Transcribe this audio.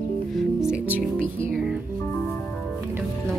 So it should be here. I don't know.